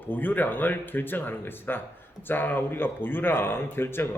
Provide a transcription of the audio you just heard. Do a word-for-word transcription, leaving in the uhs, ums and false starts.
보유량을 결정하는 것이다. 자, 우리가 보유량 결정은